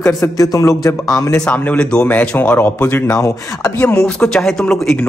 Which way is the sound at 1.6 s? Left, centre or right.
Centre.